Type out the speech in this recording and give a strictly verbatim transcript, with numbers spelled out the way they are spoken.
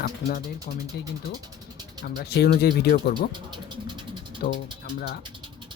আপনাদের কমেন্টেই কিন্তু আমরা সেই অনুযায়ী ভিডিও করব। তো আমরা।